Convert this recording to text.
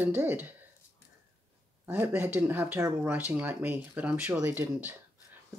Did. I hope they didn't have terrible writing like me, but I'm sure they didn't. But